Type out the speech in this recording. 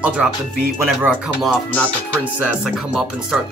I'll drop the beat whenever I come off. I'm not the princess. I come up and start.